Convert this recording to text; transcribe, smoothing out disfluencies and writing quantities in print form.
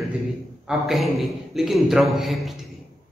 पृथ्वी। आप कहेंगे लेकिन द्रव है पृथ्वी।